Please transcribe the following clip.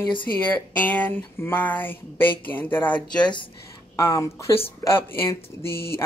Is here, and my bacon that I just crisped up in the